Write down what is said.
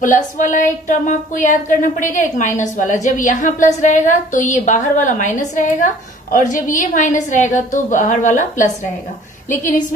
Plus वाला एक term आपको याद करना पड़ेगा, एक माइनस वाला। जब यहाँ प्लस रहेगा तो ये बाहर वाला माइनस रहेगा और जब ये माइनस रहेगा तो बाहर वाला प्लस रहेगा। लेकिन इसमें।